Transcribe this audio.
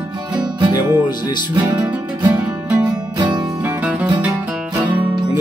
Les roses, les sous.